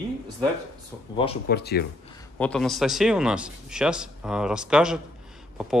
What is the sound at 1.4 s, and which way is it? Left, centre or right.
Speech, left.